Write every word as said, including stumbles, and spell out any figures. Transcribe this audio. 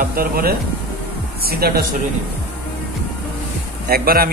চাপ দেওয়ার পরে সিধাটা সরিয়ে নিব। একবার আমি।